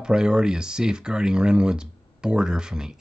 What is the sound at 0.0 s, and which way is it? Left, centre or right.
Speech, centre.